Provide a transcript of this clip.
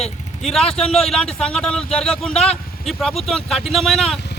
ఈ రాష్ట్రంలో ఇలాంటి సంఘటనలు జరగకుండా ఈ ప్రభుత్వం కఠినమైన